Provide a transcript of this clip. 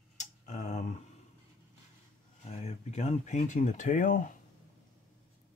I have begun painting the tail.